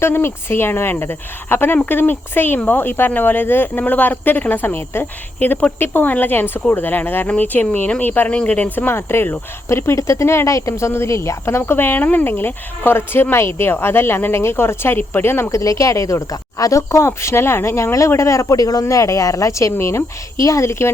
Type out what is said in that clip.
ഒന്ന് മിക്സ് ചെയ്യാണ് വേണ്ടത്. അപ്പോൾ നമുക്കിത് മിക്സ് ചെയ്യുമ്പോൾ ഈ പറഞ്ഞ പോലെ ഇത് നമ്മൾ വറുത്തെടുക്കുന്ന സമയത്ത് ഇത് പൊട്ടിപ്പോകാനുള്ള ചാൻസ് കൂടുതലാണ്. കാരണം ഈ ചെമ്മീനും ഈ പറഞ്ഞ ഇൻഗ്രീഡിയൻസും മാത്രമേ ഉള്ളൂ. അപ്പോൾ ഒരു പിടുത്തത്തിന് വേണ്ട ഐറ്റംസ് ഒന്നും ഇതിലില്ല. അപ്പോൾ നമുക്ക് വേണമെന്നുണ്ടെങ്കിൽ കുറച്ച് മൈദയോ അതല്ലാന്നുണ്ടെങ്കിൽ കുറച്ച് അരിപ്പൊടിയോ നമുക്കിതിലേക്ക് ആഡ് ചെയ്ത് കൊടുക്കാം. അതൊക്കെ ഓപ്ഷണലാണ്. ഞങ്ങളിവിടെ വേറെ പൊടികളൊന്നും ആഡ് ചെയ്യാറില്ല. ചെമ്മീനും ഈ അതിലേക്ക് വേണ്ട.